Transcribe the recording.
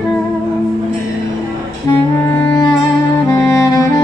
(no speech)